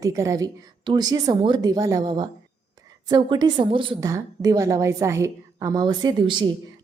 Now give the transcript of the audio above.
करावी. तुळशीसमोर दिवा लावावा. चौकटीसमोर सुद्धा दिवा लावायचा आहे. अमावस्ये दिवशी.